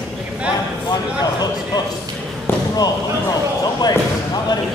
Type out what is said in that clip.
Find it, go. Hooks, hooks. Hook and roll, hook and roll. Don't wait. Not letting.